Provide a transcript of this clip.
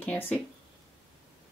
Can you see?